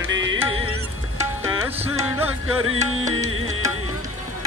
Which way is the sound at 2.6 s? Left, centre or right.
Right.